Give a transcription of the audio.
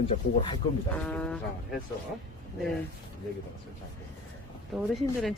이제 그걸 할 겁니다. 이렇게 구상을 해서 네. 여기다가 설치할 겁니다. 또 어르신들은.